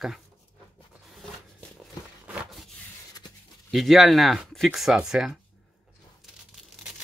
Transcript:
Идеальная фиксация.